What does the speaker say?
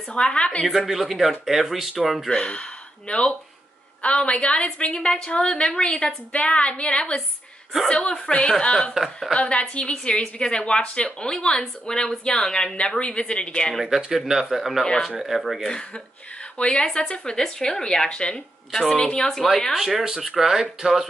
So what happens? And you're going to be looking down every storm drain. Nope. Oh my god, it's bringing back childhood memories. That's bad. Man, I was so afraid of that TV series because I watched it only once when I was young and I've never revisited again. You're like, that's good enough. I'm not watching it ever again. Well, you guys, that's it for this trailer reaction. Dustin, anything else you want to add? Like, share, subscribe. Tell us